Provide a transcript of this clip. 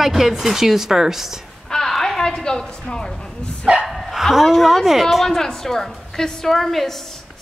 My kids to choose first. I had to go with the smaller ones. I love it. The small ones on Storm, because Storm is